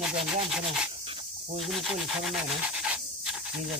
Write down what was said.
Kono. Koi kono koi sono nai na.